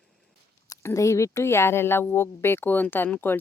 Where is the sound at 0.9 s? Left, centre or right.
Left.